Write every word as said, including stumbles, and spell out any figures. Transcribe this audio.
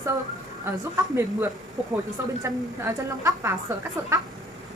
Sơ, uh, giúp tóc mềm mượt, phục hồi từ sâu bên chân uh, chân lông tóc và sợi các sợi tóc.